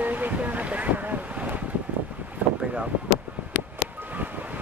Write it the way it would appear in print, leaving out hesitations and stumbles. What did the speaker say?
Ustedes ya fueron a pescar algo. Está pegado.